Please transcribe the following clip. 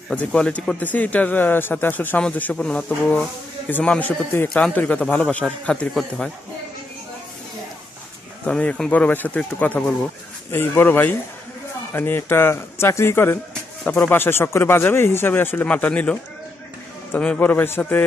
বা যে কোয়ালিটি করতেছি এটার সাথে আসলে সামঞ্জস্যপূর্ণ না, তবুও কিছু মানুষের প্রতি একটা আন্তরিকতা, ভালোবাসার খাতির করতে হয়। তো আমি এখন বড় ভাইয়ের সাথে একটু কথা বলবো। এই বড় ভাই উনি একটা চাকরি করেন, তারপরে বাসায় শখ করে বাজাবে এই হিসাবে আসলে মালটা নিল। তো আমি বড় ভাইয়ের সাথে।